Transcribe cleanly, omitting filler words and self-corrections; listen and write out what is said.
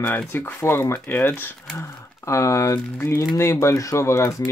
Форма Edge, длинный, большого размера.